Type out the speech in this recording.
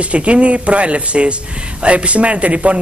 Και εκείνη προέλευσης. Επισημαίνεται λοιπόν.